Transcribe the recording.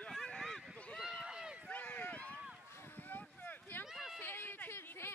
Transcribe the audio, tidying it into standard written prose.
They don't call failure to advance.